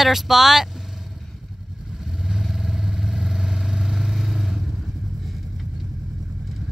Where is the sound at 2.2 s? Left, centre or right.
Centre.